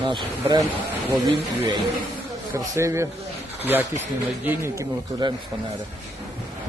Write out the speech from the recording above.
Наш бренд Вовін UA. Красиві, якісні, надійні, які ми виготовляємо з фанери.